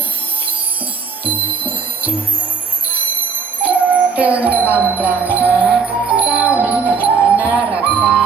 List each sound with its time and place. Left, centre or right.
1.2 s music: right
3.6 s music: right